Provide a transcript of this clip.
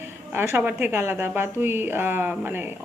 সবার থেকে আলাদা, বা তুই মানে।